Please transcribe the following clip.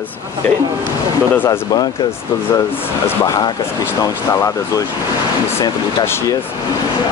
Ok? Todas as bancas, todas as barracas que estão instaladas hoje no centro de Caxias.